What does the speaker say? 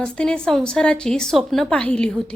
तिने संसाराची स्वप्न पाहिली होती.